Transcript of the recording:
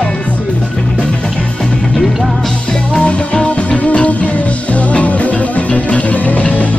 Well, I don't know to get caught up.